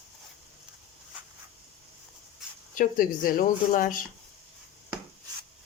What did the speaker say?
Çok da güzel oldular.